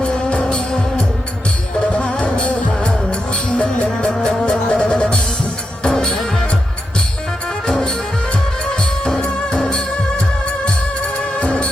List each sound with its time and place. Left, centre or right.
0.0 s music: left
1.9 s music: left
3.8 s music: left
7.7 s music: centre
9.1 s music: centre
11.0 s music: left